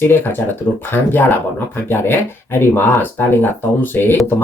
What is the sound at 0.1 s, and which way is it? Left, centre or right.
Speech, left.